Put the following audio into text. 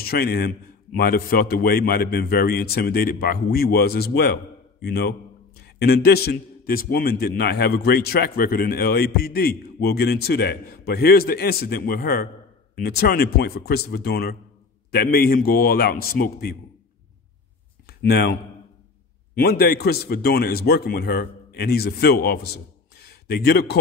Training him might have felt the way, might have been very intimidated by who he was as well, you know. In addition, this woman did not have a great track record in the LAPD. We'll get into that. But here's the incident with her and the turning point for Christopher Dorner that made him go all out and smoke people. Now, one day Christopher Dorner is working with her and he's a field officer. They get a call.